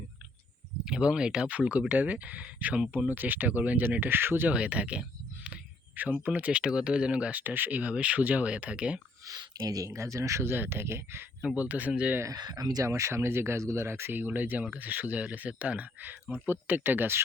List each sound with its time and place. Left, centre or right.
0.9 s speech: centre; by 4.4 s right
4.4 s speech: right
9.2 s speech: right
9.9 s speech: right
10.4 s speech: right
11.4 s speech: right
12.2 s speech: right
12.9 s speech: right